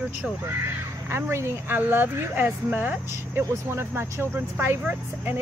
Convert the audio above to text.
Your children. I'm reading I Love You As Much. It was one of my children's favorites, and